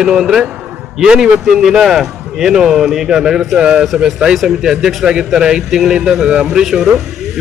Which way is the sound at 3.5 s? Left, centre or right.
Centre.